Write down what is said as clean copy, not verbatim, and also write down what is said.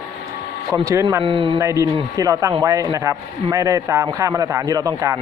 ความชื้นมันในดินที่เราตั้งไว้นะครับ ไม่ได้ตามค่ามาตรฐานที่เราต้องการ